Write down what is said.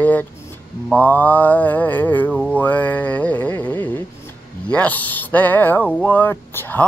It my way. Yes, there were times.